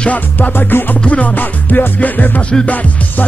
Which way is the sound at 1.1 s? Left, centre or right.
Left.